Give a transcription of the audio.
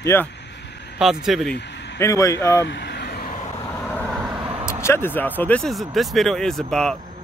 Yeah, positivity. Anyway, check this out. So this video is about